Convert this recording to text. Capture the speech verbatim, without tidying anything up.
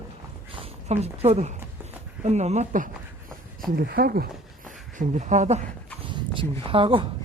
삼십 초도 안 남았다. 준비하고, 준비하다, 준비하고.